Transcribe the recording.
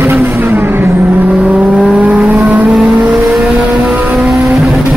(no speech)